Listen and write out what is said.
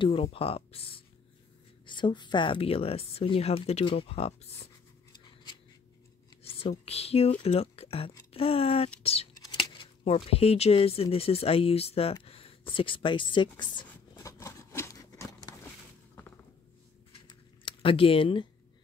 Doodlepops. So fabulous when you have the Doodlepops. So cute. Look at that. More pages. And this is, I use the 6x6. Again.